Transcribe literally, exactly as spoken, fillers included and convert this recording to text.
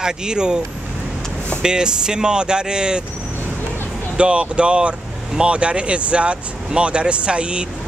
سعدی رو به سه مادر داغدار، مادر عزت، مادر سعید.